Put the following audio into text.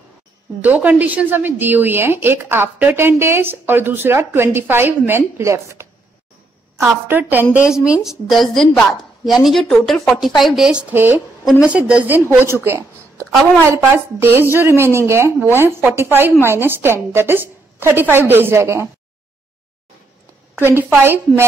दो कंडीशंस हमें दी हुई हैं, एक आफ्टर 10 डेज और दूसरा 25 men left. After 10 days means 10 दिन बाद, यानी जो टोटल 45 डेज थे उनमें से 10 दिन हो चुके हैं। तो अब हमारे पास डेज जो रिमेनिंग है वो है 45 minus 10, that is 35 days रह गए हैं। 25 men।